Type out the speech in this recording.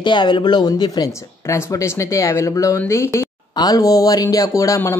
అయితే అవైలబుల్ ఉంది friends. Transportation అయితే అవైలబుల్ ఉంది. ఆల్ ఓవర్ ఇండియా కూడా మనం.